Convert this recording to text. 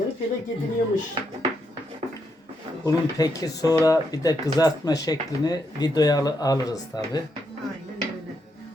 Böyle gidiliyormuş. Bunun peki sonra bir de kızartma şeklini videoya alırız tabi. Aynen öyle.